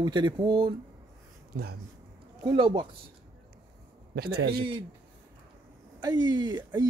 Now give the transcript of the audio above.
تليفون. نعم. كل وقت. نحتاجك. العيد، اي.